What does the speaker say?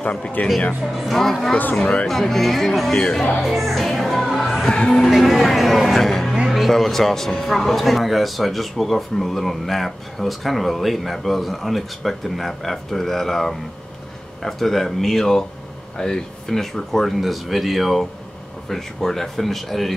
Tampiqueña. This one right here. Oh man, that looks awesome. What's going on, guys? So I just woke up from a little nap. It was kind of a late nap. It was an unexpected nap after that meal. I finished recording this video, or finished recording, I finished editing.